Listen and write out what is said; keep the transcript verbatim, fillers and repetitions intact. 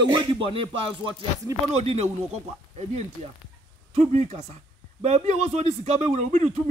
Awu adi bɔne paa nso ɔte ase. Nipa na ɔdi n'awu no ɔkɔ kwa. Ɛdeɛ ntia? Tumi kasa. Baabi a ɛwɔ sɛ ɔde sika bɛwura, obi de tumi.